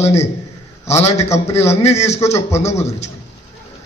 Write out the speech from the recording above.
అలాంటి కంపెనీలు అన్నీ తీసుకొచ్చి ఒప్పందం కుదుర్చుకున్నాం.